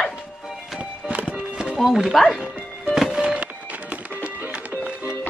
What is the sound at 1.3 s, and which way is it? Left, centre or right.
Music, centre.